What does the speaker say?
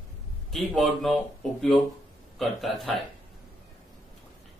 કીબોર્ડનો ઉપયોગ કરતા થાય.